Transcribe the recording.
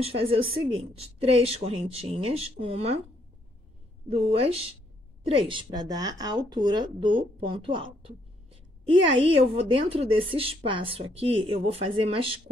Fazer o seguinte, 3 correntinhas, 1, 2, 3, para dar a altura do ponto alto. E aí, eu vou dentro desse espaço aqui, eu vou fazer mais